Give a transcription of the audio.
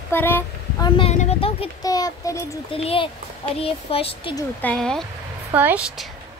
पर है। और मैंने बताऊँ कितने अपने लिए जूते लिए, और ये फर्स्ट जूता है, फर्स्ट।